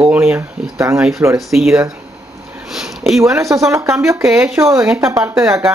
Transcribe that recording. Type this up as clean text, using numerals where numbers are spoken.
Begonia, están ahí florecidas. Y bueno, esos son los cambios que he hecho en esta parte de acá.